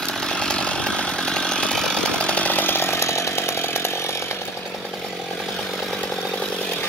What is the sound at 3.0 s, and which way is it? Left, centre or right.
Chainsaw, left.